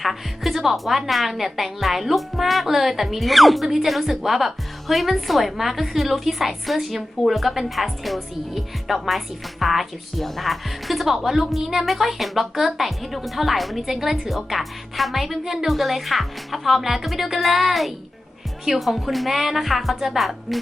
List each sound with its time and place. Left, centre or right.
0.0 s a woman's voice: centre